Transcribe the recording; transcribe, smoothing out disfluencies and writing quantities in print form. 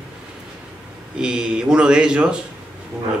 Y uno de ellos, uno de